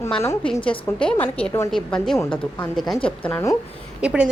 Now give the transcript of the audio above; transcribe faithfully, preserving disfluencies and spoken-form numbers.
మనం క్లీన్ చేసుకుంటే మనకి ఎటువంటి ఇబ్బంది ఉండదు, అందుకని చెప్తున్నాను. ఇప్పుడు.